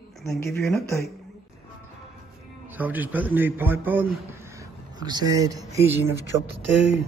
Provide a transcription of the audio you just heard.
And then give you an update. So I've just put the new pipe on. Like I said, easy enough job to do.